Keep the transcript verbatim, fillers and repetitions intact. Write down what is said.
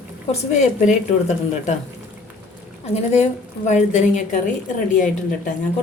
കുറച്ച് വേപ്പില ഇട്ട് കൊടുത്തിട്ടുണ്ട് കേട്ടോ. അങ്ങനെ ദേ വഴുതനങ്ങ കറി റെഡി ആയിട്ടുണ്ട് കേട്ടോ. ഞാൻ.